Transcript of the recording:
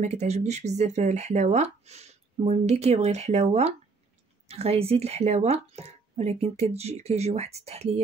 ما كتعجبنيش بزاف الحلاوة. المهم اللي كيبغي الحلاوة غيزيد الحلاوة، ولكن كيجي واحد التحلية.